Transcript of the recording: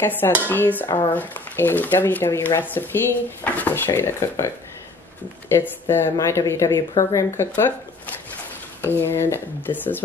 I said, these are a WW recipe. I'll show you the cookbook. It's the MyWW program cookbook, and this is